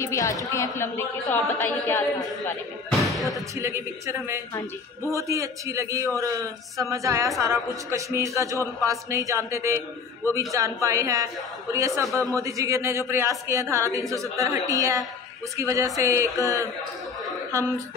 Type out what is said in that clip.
भी आ चुके हैं फिल्म देख के, तो आप बताइए क्या था इस बारे में। बहुत अच्छी लगी पिक्चर हमें। हाँ जी। बहुत ही अच्छी लगी और समझ आया सारा कुछ। कश्मीर का जो हम पास नहीं जानते थे वो भी जान पाए हैं। और ये सब मोदी जी ने जो प्रयास किए हैं, धारा 370 हटी है, उसकी वजह से एक हम।